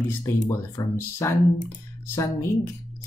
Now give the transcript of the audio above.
Stable from Sanmig.